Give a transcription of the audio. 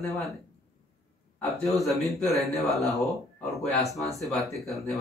वाले। अब जो ज़मीन पे रहने वाला हो और कोई आसमान से बातें करने।